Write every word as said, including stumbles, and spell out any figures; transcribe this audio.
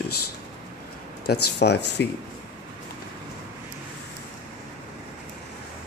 That's five feet.